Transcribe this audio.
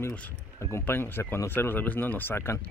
Amigos, acompáñenos a conocerlos, a veces no nos sacan.